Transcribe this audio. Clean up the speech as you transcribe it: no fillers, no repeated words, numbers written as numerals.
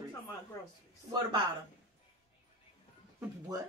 Talking about groceries. What about them? What?